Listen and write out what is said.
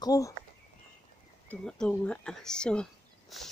Ko. Tunga-tunga. So,